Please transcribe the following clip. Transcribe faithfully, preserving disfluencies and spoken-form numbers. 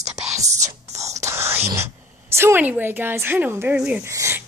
The best of all time. So anyway, guys, I know I'm very weird.